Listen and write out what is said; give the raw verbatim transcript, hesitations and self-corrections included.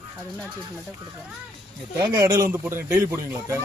அதுன்னு ட்ரீட்மெண்ட்டாக கொடுப்போம். நீங்க தேங்காய் இடையில வந்து போடுறீங்க, டெய்லி போடுவீங்களா தேங்காய்?